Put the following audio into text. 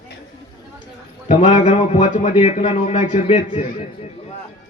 તમારા ઘરમાં પાંચમાંથી એકના નોમના અક્ષર બે જ છે.